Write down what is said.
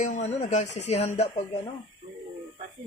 Yung ano, nagsisihanda pag ano. Oo, kasi.